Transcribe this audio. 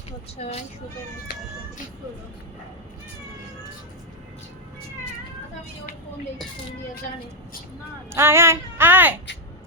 আচ্ছা, ঠিক করো। আচ্ছা, আমি ওর ফোন দেখি, ফোন দিয়ে জানি না। আয় আয় আয়।